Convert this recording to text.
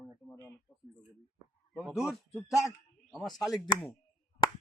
তোমার অনেক পছন্দ করি। দূর চুপ থাক, আমার শালিক দিমু।